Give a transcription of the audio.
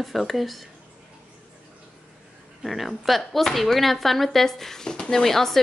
Focus. I don't know, but we'll see. We're gonna have fun with this. And then we also